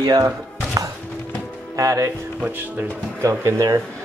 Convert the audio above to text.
The attic, which there's gunk in there.